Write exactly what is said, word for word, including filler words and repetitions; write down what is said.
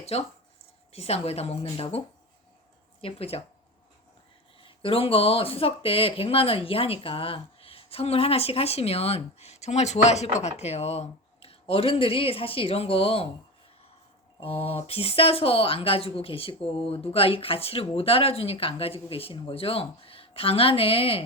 죠? 비싼 거에다 먹는다고? 예쁘죠? 요런 거 추석 때 백만 원 이하니까 선물 하나씩 하시면 정말 좋아하실 것 같아요. 어른들이 사실 이런 거 어, 비싸서 안 가지고 계시고 누가 이 가치를 못 알아주니까 안 가지고 계시는 거죠. 방 안에.